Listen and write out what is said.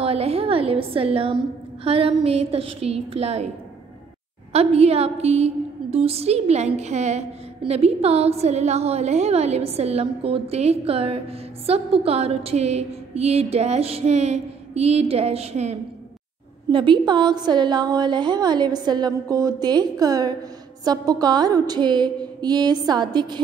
अलैहि वसल्लम हरम में तशरीफ़ लाए। अब ये आपकी दूसरी ब्लैंक है। नबी पाक सल्लल्लाहु अलैहि वसल्लम को देखकर सब पुकार उठे, ये डैश हैं, ये डैश हैं। नबी पाक सल्लल्लाहु अलैहि वसल्लम को देखकर सब पुकार उठे, ये सादिक।